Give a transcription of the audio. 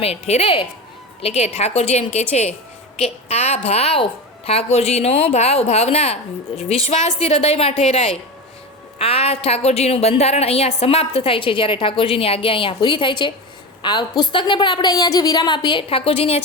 ઠેરે. એટલે કે ઠાકોરજી એમ કે છે કે આ ભાવ, ઠાકોરજીનો ભાવ, ભાવના વિશ્વાસથી હૃદયમાં ઠેરાય. આ ઠાકોરજીનું બંધારણ અહીંયા સમાપ્ત થાય છે જ્યારે ઠાકોરજીની આજ્ઞા અહીંયા પૂરી થાય છે. આ પુસ્તકને પણ આપણે અહીંયા જે વિરામ આપીએ. ઠાકોરજીની.